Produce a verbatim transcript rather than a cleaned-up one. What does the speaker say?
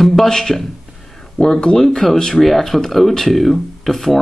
Combustion, where glucose reacts with O two to form